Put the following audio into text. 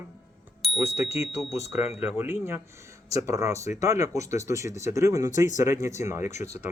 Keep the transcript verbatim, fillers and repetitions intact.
Ось такий тубус крем для гоління. Це Прорасо Італія, коштує сто шістдесят гривень. Ну, це і середня ціна, якщо це там.